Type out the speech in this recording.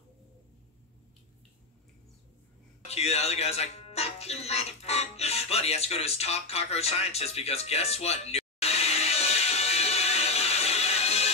You, the other guy's like, fuck you, motherfucker. But he has to go to his top cockroach scientist because guess what?